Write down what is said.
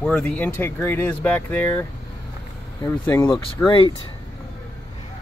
Where the intake grate is back there. Everything looks great.